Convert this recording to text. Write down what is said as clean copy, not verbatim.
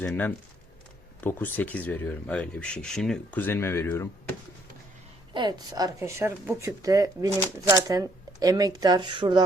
Üzerinden 9-8 veriyorum, öyle bir şey. Şimdi kuzenime veriyorum. Evet arkadaşlar, bu küpte benim zaten emektar şurada.